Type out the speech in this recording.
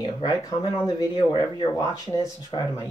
Right? Comment on the video wherever you're watching it. Subscribe to my